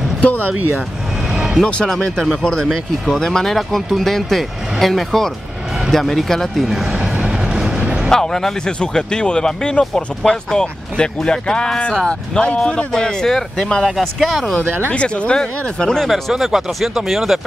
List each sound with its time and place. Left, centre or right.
1.3 s vehicle: centre
1.9 s speech: centre
5.9 s vehicle: centre
8.1 s speech: centre
14.9 s speech: centre
16.1 s speech: centre